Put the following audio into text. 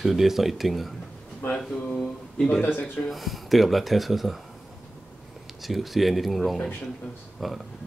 Few days not eating. Might have to blood test, X-ray. Take a blood test first. See anything wrong. Infection first.